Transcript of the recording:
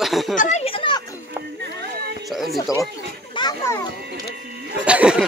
Aray, anak! Saan dito ko?